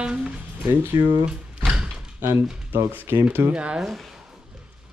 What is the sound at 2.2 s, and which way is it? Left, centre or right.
Speech, right.